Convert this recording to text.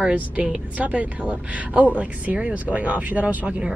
Is dinging. Stop it. Hello. Oh, like Siri was going off. She thought I was talking to her.